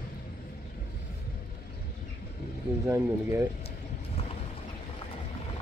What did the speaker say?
As good as I'm going to get it.